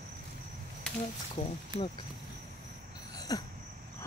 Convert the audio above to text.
That's cool. Look.